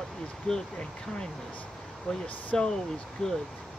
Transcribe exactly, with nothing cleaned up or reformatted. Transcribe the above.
Is good and kindness, where your soul is good.